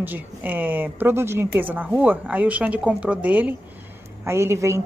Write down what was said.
Produto de limpeza na rua, aí o Xande comprou dele. Aí ele vem